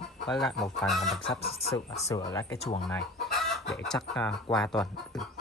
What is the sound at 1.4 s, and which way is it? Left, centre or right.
Speech, left.